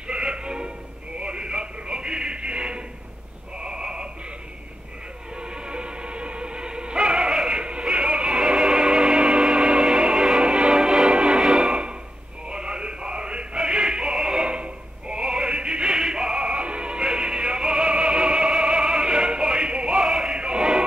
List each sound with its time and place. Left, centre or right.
0.0 s a sound: right
5.3 s music: right
11.5 s a sound: right
12.4 s music: right
14.1 s synthetic singing: centre
16.0 s music: centre
18.6 s opera: right
20.0 s male singing: centre
20.3 s choir: right